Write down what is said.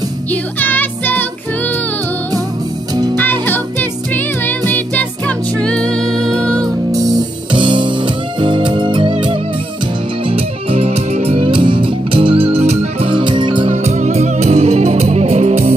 You are so cool. I hope this dream really does come true.